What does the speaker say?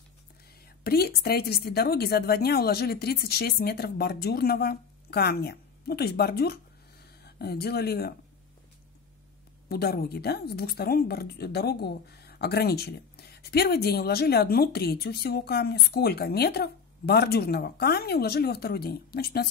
При строительстве дороги за 2 дня уложили 36 метров бордюрного камня. Ну, то есть бордюр делали у дороги, да, с двух сторон дорогу ограничили. В первый день уложили 1/3 всего камня. Сколько метров бордюрного камня уложили во второй день? Значит, у нас